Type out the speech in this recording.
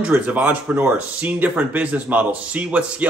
Hundreds of entrepreneurs, seen different business models, see what scales.